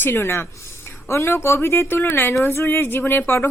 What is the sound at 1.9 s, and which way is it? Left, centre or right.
A woman's voice, left.